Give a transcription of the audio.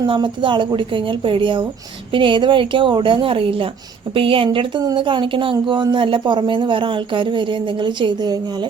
ഒന്നാമത്തത് ആൾ കൂടിക്കഴിഞ്ഞാൽ പേടിയാവും. പിന്നെ ഏത് വഴിക്കാണ് ഓടുകയെന്ന് അറിയില്ല. അപ്പോൾ ഈ എന്റെ അടുത്ത് നിന്ന് കാണിക്കണ അങ്കമൊന്നുമല്ല പുറമേ നിന്ന് വേറെ ആൾക്കാർ വരിക എന്തെങ്കിലും ചെയ്തു കഴിഞ്ഞാൽ.